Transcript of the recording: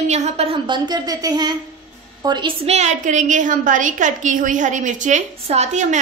यहाँ पर हम बंद कर देते हैं और इसमें ऐड करेंगे हम बारीक कट की हुई हरी मिर्चें। साथ ही हम।